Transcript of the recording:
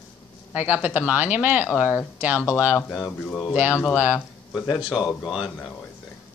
Like up at the monument or down below? Down below. Down below. But that's all gone now, I think.